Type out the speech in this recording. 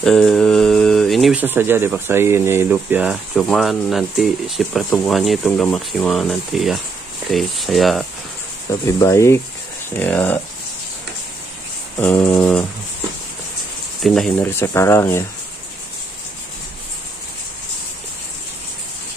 Ini bisa saja dipaksain ya hidup ya, cuman nanti si pertumbuhannya itu nggak maksimal nanti ya. Oke, saya lebih baik saya pindahin dari sekarang ya.